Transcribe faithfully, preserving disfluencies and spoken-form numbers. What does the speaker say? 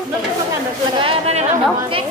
No.